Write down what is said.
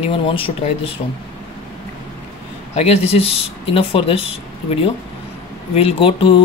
Anyone wants to try this ROM. I guess this is enough for this video. We'll go to